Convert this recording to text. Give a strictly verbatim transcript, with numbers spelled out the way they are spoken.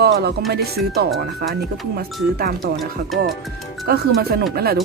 เราก็ไม่ได้ซื้อต่อนะคะ อันนี้ก็เพิ่งมาซื้อตามต่อนะคะ ก็ก็คือมันสนุกนั่นแหละทุก